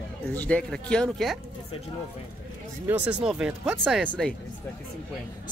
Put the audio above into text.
É de década. Que ano que é? Esse é de 90. De 1990. Quanto sai esse daí? Esse daqui 50.